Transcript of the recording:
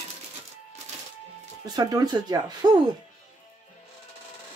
Das verdunstet ja. Puh.